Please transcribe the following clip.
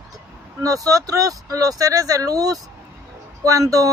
Nosotros, los seres de luz, cuando